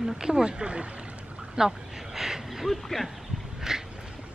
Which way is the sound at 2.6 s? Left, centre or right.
Centre.